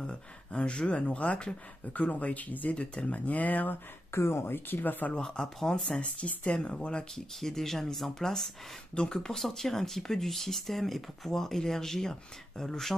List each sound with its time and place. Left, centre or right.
0.0 s speech: left
4.1 s speech: left
5.2 s speech: centre
5.9 s speech: left
7.3 s speech: centre